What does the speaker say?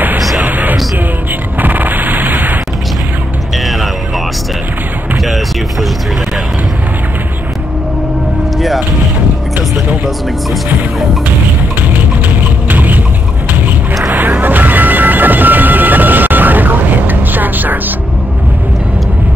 Salvos. Engaged. And I lost it because you flew through the hill. Yeah, because the hill doesn't exist for me. External camera engaged. Critical hit. Sensors.